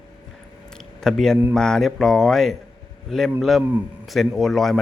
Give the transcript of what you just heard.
ทะเบียนมาเรียบร้อย เล่มเริ่มเซ็นโอนลอยมา